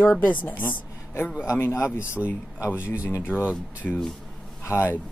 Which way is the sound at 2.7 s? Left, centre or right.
Right.